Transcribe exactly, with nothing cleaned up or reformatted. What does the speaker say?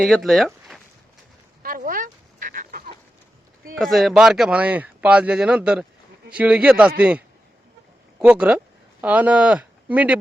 घेतलं या. कसं आहे, बारक्या भानाय पाजल्याच्या नंतर शिळी घेत असते कोकर आणि मेंढी.